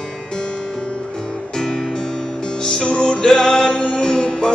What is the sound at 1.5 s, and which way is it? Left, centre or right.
Music, centre.